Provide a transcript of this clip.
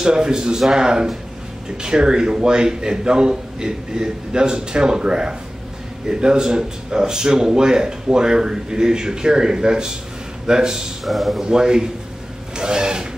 Stuff is designed to carry the weight and it doesn't telegraph. It doesn't silhouette whatever it is you're carrying. That's the way.